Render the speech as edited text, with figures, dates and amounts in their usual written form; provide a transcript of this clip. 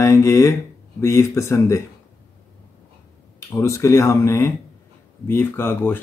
बनाएंगे बीफ पसंदे और उसके लिए हमने बीफ का गोश्त।